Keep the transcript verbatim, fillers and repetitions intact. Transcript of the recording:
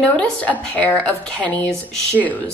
Noticed a pair of Kenny's shoes.